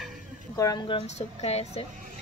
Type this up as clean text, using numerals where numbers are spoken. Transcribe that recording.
গৰম গৰম চুপ খাই আছে।